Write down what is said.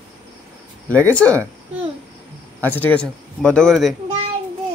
লেগেছে? আচ্ছা ঠিক আছে, বন্ধ করে দে।